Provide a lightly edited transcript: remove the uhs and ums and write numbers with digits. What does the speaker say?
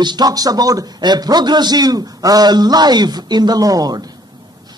Which talks about a progressive life in the Lord.